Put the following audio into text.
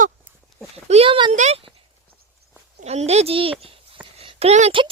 위험한데? 안 되지. 그러면.